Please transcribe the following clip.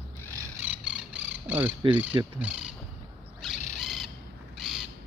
Alles perikierte.